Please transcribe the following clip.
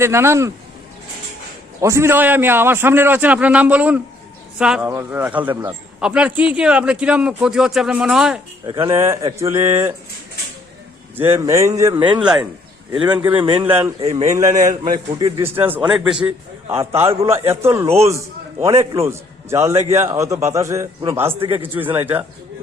নানান অসুবিধা হয়। আমি আমার সামনে রয়েছেন, আপনার নাম বলুন স্যার। আমার রাখাল দেবনাথ। আপনার কি কি আপনার কিরম ক্ষতি হচ্ছে আপনার মনে হয়? এখানে অ্যাকচুয়ালি যে main line 11 KV main line, এই মেইন লাইনের মানে খুঁটির ডিস্টেন্স অনেক বেশি, আর তারগুলো এত লোজ, অনেক লোজ, যার লেগিয়া হয়তো বাতাসে কোনো বাস থেকে কিছু হয়েছে না এটা।